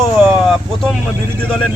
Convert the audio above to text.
প্রথম বিরোধী দলের।